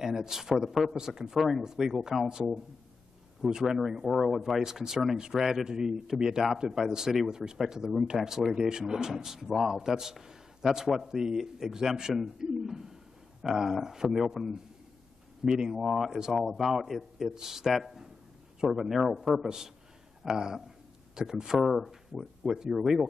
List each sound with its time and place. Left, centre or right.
0.0 s speech: centre
3.3 s a man's voice: centre
15.8 s a man's voice: centre
16.1 s speech: centre
16.3 s a man's voice: centre
19.4 s speech: centre
21.5 s a man's voice: centre